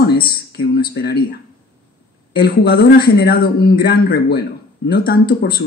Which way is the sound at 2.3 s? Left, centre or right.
Left.